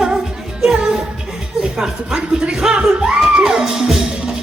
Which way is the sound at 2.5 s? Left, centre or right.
Centre.